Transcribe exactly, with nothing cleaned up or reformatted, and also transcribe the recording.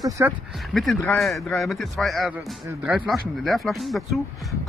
Das Set mit den drei, drei, mit den zwei, also drei Flaschen, Leerflaschen dazu.